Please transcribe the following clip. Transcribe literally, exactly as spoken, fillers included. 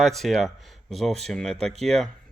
Зовсім не таке.